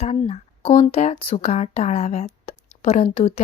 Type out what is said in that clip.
कोणत्या चुका टाळाव्यात? परंतु.